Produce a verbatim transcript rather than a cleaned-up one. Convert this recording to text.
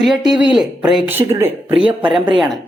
സൂര്യ T വിയിലെ പ്രേക്ഷകരുടെ പ്രിയ പരമ്പരയാണ്.